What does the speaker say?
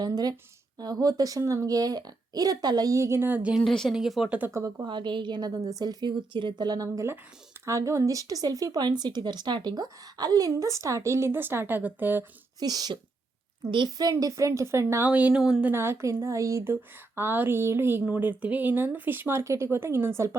ಅಂದರೆ ಹೋದ ತಕ್ಷಣ ನಮಗೆ ಇರುತ್ತಲ್ಲ, ಈಗಿನ ಜನ್ರೇಷನಿಗೆ ಫೋಟೋ ತಕ್ಕೋಬೇಕು ಹಾಗೆ ಹೀಗೆ ಅನ್ನೋದೊಂದು ಸೆಲ್ಫಿ ಹುಚ್ಚಿರುತ್ತಲ್ಲ ನಮಗೆಲ್ಲ. ಹಾಗೆ ಒಂದಿಷ್ಟು ಸೆಲ್ಫಿ ಪಾಯಿಂಟ್ಸ್ ಇಟ್ಟಿದ್ದಾರೆ ಸ್ಟಾರ್ಟಿಂಗು. ಅಲ್ಲಿಂದ ಸ್ಟಾರ್ಟ್, ಇಲ್ಲಿಂದ ಸ್ಟಾರ್ಟ್ ಆಗುತ್ತೆ fish. Different different different. ನಾವು ಏನು ಒಂದು 4ರಿಂದ 5, 6, 7 ಹೀಗೆ ನೋಡಿರ್ತೀವಿ. ಇನ್ನೊಂದು ಫಿಶ್ ಮಾರ್ಕೆಟಿಗೆ ಹೋದಾಗ ಇನ್ನೊಂದು ಸ್ವಲ್ಪ.